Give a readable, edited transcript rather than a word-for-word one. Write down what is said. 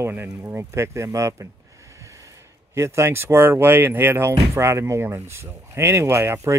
And then we're going to pick them up and get things squared away and head home Friday morning. So anyway, I appreciate.